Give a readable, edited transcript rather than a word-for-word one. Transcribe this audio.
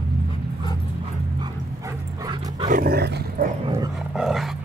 (no speech)